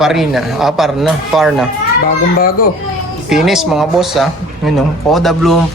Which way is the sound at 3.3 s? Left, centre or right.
Centre.